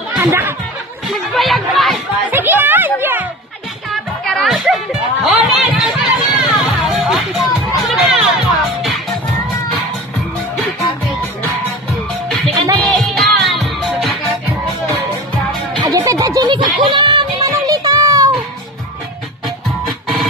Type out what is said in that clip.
Anda. Nagbayag pa. Sige, anya. Alright, Sige na, sige. Aja, taga, likod ko na, ni Manong Litaw.